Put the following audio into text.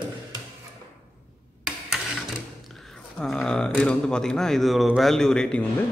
இதில் வந்து பார்த்திங்கன்னா இதோட வேல்யூ ரேட்டிங் வந்து